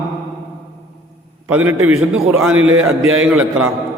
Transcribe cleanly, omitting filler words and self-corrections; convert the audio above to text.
18. വിശുദ്ധ ഖുർആനിലെ അധ്യായങ്ങൾ എത്ര?